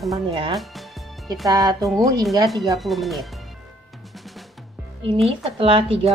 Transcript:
Teman ya. Kita tunggu hingga 30 menit. Ini setelah 30